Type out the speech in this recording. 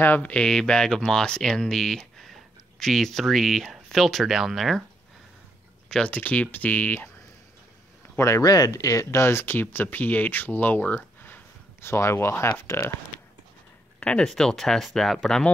Have a bag of moss in the G3 filter down there just to keep the, what I read, it does keep the pH lower. So I will have to kind of still test that, but I'm